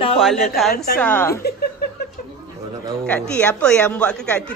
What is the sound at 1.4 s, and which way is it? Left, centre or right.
Speech, left.